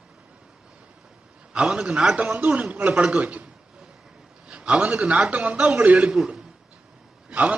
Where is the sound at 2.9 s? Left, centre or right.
Centre.